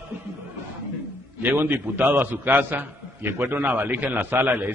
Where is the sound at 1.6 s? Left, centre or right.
Right.